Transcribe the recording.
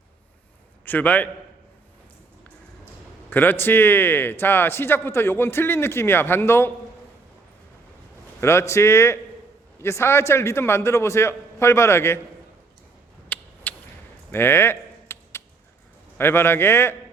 출발. 그렇지. 자, 시작부터 요건 틀린 느낌이야. 반동. 그렇지. 이제 살짝 리듬 만들어 보세요. 활발하게. 네. 활발하게.